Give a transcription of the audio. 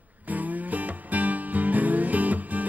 (no speech)